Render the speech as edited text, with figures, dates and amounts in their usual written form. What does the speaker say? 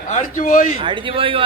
അടിച്ചു പോയി. അടിച്ചു പോയി.